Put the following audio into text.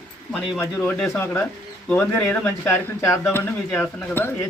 మన ఈ మధ్య రోడ్డు వేసాం అక్కడ. గోవింద్ గారు ఏదో మంచి కార్యక్రమం చేద్దామని మీరు చేస్తున్నారు కదా. ఏ.